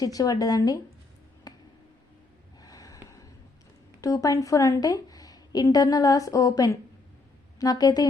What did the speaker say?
Stitch పడ్డదండి. 2.4 అంటే internal ఆస్ open. నాకైతే.